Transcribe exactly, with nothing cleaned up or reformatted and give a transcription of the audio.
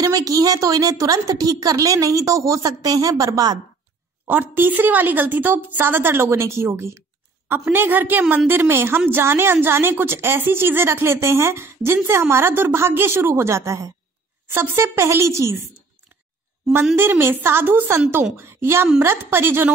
में की हैं तो इन्हें तुरंत ठीक कर लें, नहीं तो हो सकते हैं बर्बाद। और तीसरी वाली गलती तो ज्यादातर लोगों ने की होगी। अपने घर के मंदिर में हम जाने अनजाने कुछ ऐसी चीजें रख लेते हैं जिनसे हमारा दुर्भाग्य शुरू हो जाता है। सबसे पहली चीज, मंदिर में साधु संतों या मृत परिजनों।